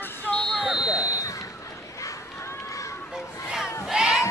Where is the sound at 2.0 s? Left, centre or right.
Left.